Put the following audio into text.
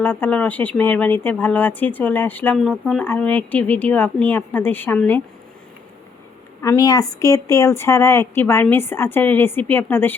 আল্লাহ তাআলার অশেষ মেহেরবানিতে ভালো আছি। চলে আসলাম নতুন আরও একটি ভিডিও আপনাদের সামনে। আমি আজকে তেল ছাড়া একটি বার্মিজ আচারের রেসিপি আপনাদের